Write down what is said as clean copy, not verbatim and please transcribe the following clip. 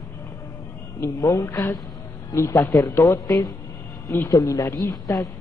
Ni monjas, ni sacerdotes, ni seminaristas.